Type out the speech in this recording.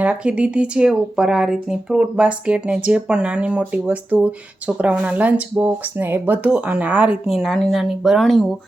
રાખી દીધી છે. ઉપર આ રીતની ફ્રૂટ બાસ્કેટ ને જે પણ નાની મોટી વસ્તુ, છોકરાઓના લંચ બોક્સ ને એ બધું, અને આ રીતની નાની નાની બરણીઓ.